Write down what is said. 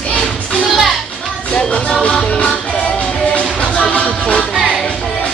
That lady was saying it's too cold in here.